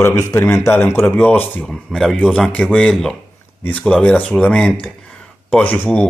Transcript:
Ancora più sperimentale, ancora più ostico, meraviglioso anche quello, disco da avere assolutamente. Poi ci fu